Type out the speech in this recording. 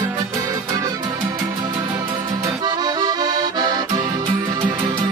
(no speech)